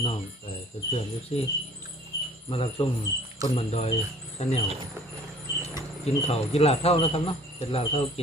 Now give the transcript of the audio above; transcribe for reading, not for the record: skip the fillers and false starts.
น้องเพื่อนๆ FC มารับชมคนบันดอย Channel กินข้าวกินลาบเท่านะครับเนาะเป็นลาบเท่ากิน